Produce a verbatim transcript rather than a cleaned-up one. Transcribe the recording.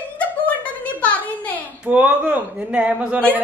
എന്ത് പോകണ്ടെന്ന് നീ പറയുന്നേ? പോകും. എന്നെ ആമസോൺ.